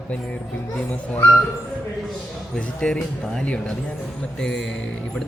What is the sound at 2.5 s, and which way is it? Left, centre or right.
Speech, centre.